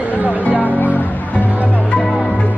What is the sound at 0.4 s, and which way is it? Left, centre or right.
Music, left.